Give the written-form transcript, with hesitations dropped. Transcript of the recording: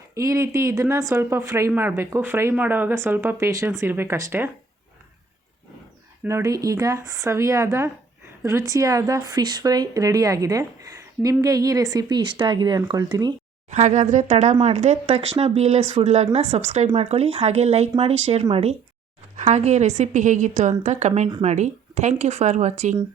ಈ ರೀತಿ ಇದನ್ನು ಸ್ವಲ್ಪ ಫ್ರೈ ಮಾಡಬೇಕು. ಫ್ರೈ ಮಾಡುವಾಗ ಸ್ವಲ್ಪ ಪೇಷನ್ಸ್ ಇರಬೇಕಷ್ಟೆ. ನೋಡಿ, ಈಗ ಸವಿಯಾದ ರುಚಿಯಾದ ಫಿಶ್ ಫ್ರೈ ರೆಡಿಯಾಗಿದೆ. ನಿಮಗೆ ಈ ರೆಸಿಪಿ ಇಷ್ಟ ಆಗಿದೆ ಅಂದ್ಕೊಳ್ತೀನಿ. ಹಾಗಾದರೆ ತಡ ಮಾಡದೆ ತಕ್ಷಣ BLS food ಲಾಗ್ನ subscribe ಮಾಡ್ಕೊಳ್ಳಿ. ಹಾಗೆ ಲೈಕ್ ಮಾಡಿ, ಶೇರ್ ಮಾಡಿ, ಹಾಗೆ ರೆಸಿಪಿ ಹೇಗಿತ್ತು ಅಂತ ಕಮೆಂಟ್ ಮಾಡಿ. Thank you for watching.